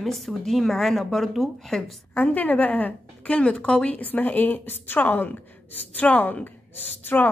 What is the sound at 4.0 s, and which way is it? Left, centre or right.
A woman's voice, left.